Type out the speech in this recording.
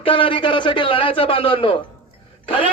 अधिकारासाठी लढायचं बांधवांनो. खऱ्या.